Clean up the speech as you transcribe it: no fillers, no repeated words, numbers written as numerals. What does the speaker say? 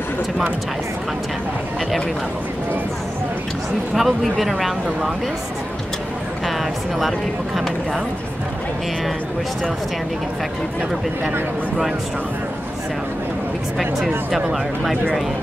To monetize content at every level. We've probably been around the longest. I've seen a lot of people come and go, and we're still standing. In fact, we've never been better, and we're growing strong. So we expect to double our library.